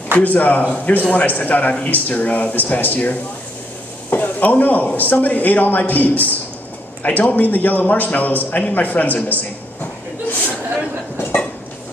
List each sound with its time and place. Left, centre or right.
0.2 s a man's voice: left